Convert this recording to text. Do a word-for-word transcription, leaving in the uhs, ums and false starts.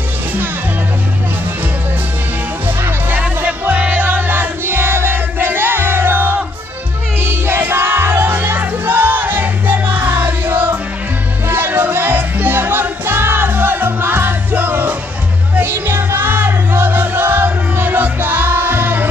Ya se fueron las nieves de enero y llegaron las flores de mayo. Ya lo ves, te he aguantado a lo macho y mi amargo dolor me lo callo.